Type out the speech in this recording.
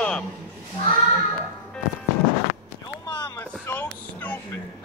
Your mama's so stupid.